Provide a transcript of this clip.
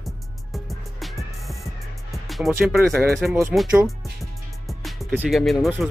Como siempre, les agradecemos mucho que sigan viendo nuestros